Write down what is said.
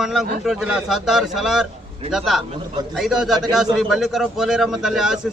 మండలం, గుంటూరు జిల్లా సర్దార్ సలార్ జత ఐదవ జతగా శ్రీ బల్లికురవ పోలేరమ్మ తల్లి ఆశీస్సులతో.